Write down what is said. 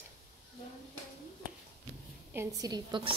And CD books.